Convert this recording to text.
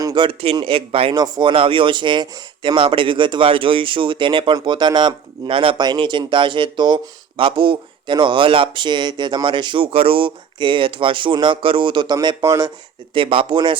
થાનગઢથી એક ભાઈનો ફોન આવ્યો છે, તેમાં આપણે વિગતવાર જોઈશું. તેને પણ પોતાના નાના ભાઈની ચિંતા છે, તો બાપુ તેનો હલ આપશે, તે તમારે શું કરવું કે અથવા શું ન કરવું. તો તમે પણ તે બાપુને.